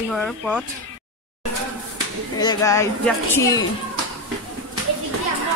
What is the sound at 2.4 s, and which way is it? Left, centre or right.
Speech, centre.